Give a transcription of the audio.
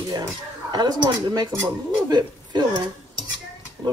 Yeah, I just wanted to make them a little bit filling. A little